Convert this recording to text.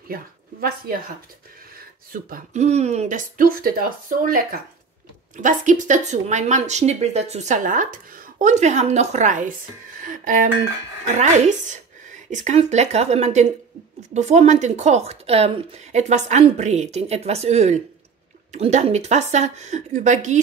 Ja, was ihr habt. Super. Das duftet auch so lecker. Was gibt's dazu? Mein Mann schnibbelt dazu Salat und wir haben noch Reis. Reis ist ganz lecker, wenn man den, bevor man den kocht, etwas anbrät in etwas Öl und dann mit Wasser übergießt.